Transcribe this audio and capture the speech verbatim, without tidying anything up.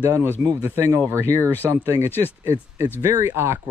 Done was move the thing over here or something. It's just, it's, it's very awkward.